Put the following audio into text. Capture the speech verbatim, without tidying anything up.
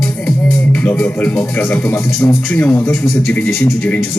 Nowy Opel Mokka z automatyczną skrzynią od osiemset dziewięćdziesięciu dziewięciu.